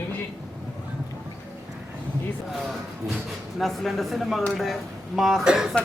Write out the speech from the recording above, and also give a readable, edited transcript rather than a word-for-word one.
നസ്ലന്റെ സിനിമകളുടെ മാസ്.